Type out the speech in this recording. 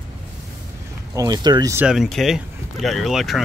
Only 37K. You got your electronic.